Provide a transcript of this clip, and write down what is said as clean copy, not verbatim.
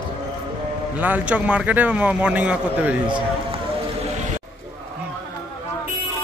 লালচক মার্কেটে morning walk করতে বেরিয়েছি।